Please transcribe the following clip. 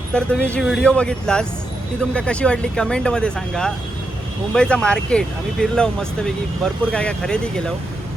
तर तुम्ही जी व्हिडिओ बघितलास ती तुमका कशी वाटली कमेंटमध्ये सांगा. मुंबईचा मार्केट आम्ही फिरलो मस्तपैकी, भरपूर काय काय खरेदी केलं.